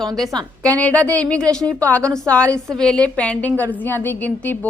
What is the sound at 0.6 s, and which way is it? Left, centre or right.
Speech, left.